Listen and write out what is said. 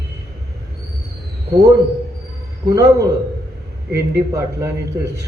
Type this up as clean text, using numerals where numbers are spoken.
कोण, कुणामुळं? ND पाटलांनी तर.